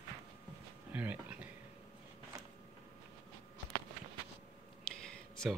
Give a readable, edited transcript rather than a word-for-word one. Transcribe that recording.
Alright. So.